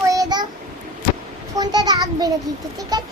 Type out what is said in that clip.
করে দাও। ফোনটা রাখবে না কিন্তু, ঠিক আছে?